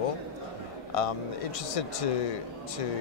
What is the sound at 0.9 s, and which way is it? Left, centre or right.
Speech, left.